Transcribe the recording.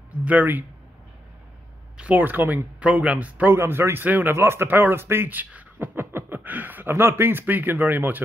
very forthcoming programs very soon. I've lost the power of speech. I've not been speaking very much.